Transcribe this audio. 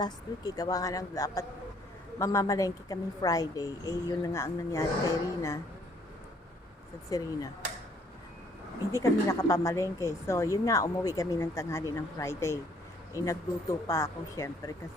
Last week, eh, gawa nga lang dapat mamamalengke kami Friday. Eh, yun na nga ang nangyari kay Rina. Sa si Rina. Hindi kami nakapamalengke. So, yun nga, umuwi kami ng tanghali ng Friday. Eh, nagluto pa ako, syempre, kasi.